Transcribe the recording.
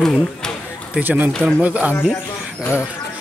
त्याच्यानंतर मग आम्ही.